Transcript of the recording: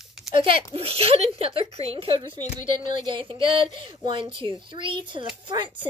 Okay, we got another green code, which means we didn't really get anything good. 1, 2, 3 to the front.